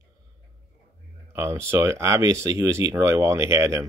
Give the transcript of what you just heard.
So obviously he was eating really well and they had him.